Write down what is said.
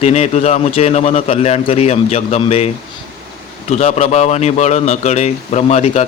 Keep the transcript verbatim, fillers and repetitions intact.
तिने तुझा मुचे नमन कल्याण करी जगदंबे. तुझा प्रभाव आणि बळ न कडे ब्रह्मादिका.